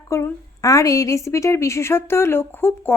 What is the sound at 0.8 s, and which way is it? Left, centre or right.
A woman's voice, left.